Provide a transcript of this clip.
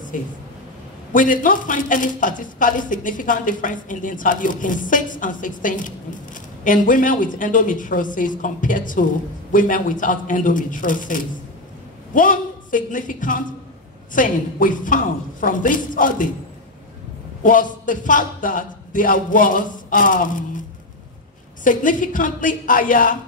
We did not find any statistically significant difference in the interleukin 6 and 16 genes in women with endometriosis compared to women without endometriosis. One significant thing we found from this study was the fact that there was significantly higher